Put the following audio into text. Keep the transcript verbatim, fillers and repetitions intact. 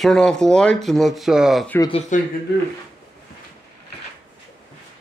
Turn off the lights and let's uh, see what this thing can do.